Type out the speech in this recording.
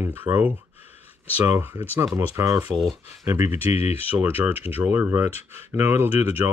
Pro. So it's not the most powerful MPPT solar charge controller, but you know, it'll do the job.